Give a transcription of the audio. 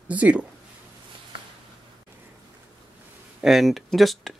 0. And just